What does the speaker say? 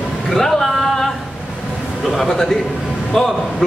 Grala. Loh, apa tadi? Oh,